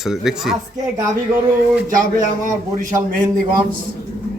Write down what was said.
দেখছি। আজকে গাভী গরু যাবে আমার বরিশাল মেহেন্দিগঞ্জ।